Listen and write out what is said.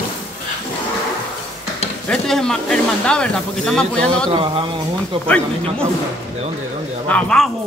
Esto es hermandad, ¿verdad? Porque estamos apoyando a otros. Trabajamos juntos por la misma causa. ¿De dónde? ¿De dónde? Abajo. Abajo.